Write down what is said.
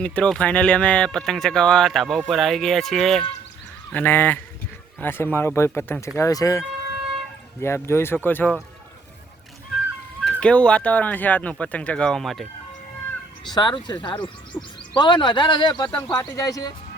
મિત્રો, ફાઇનલી અમે પતંગ ચગાવવા ધાબા ઉપર આવી ગયા છીએ અને આ છે મારો ભાઈ, પતંગ ચગાવે છે, જે આપ જોઈ શકો છો. કેવું વાતાવરણ છે આજનું પતંગ ચગાવવા માટે? સારું છે, સારું. પવન વધારે છે, પતંગ ફાટી જાય છે.